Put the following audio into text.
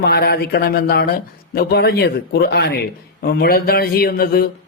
ആരാധിക്കണമെന്നാണ് പറഞ്ഞത് ഖുർആനിൽ. നമ്മളെന്താണ് ചെയ്യുന്നത്?